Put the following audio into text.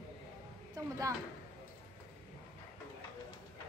正不正？